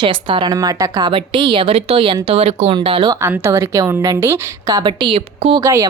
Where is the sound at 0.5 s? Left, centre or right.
Right.